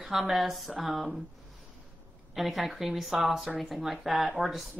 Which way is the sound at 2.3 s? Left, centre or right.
Centre.